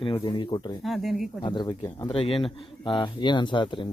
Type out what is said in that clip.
ನೀವು ದೇಣಿಗೆ ಕೊಟ್ರಿ? ಹಾಂ, ದೇಣಿಗೆ ಕೊಟ್ಟು. ಅದ್ರ ಬಗ್ಗೆ ಅಂದ್ರೆ ಏನು ಅನ್ಸಾತ್ರಿ?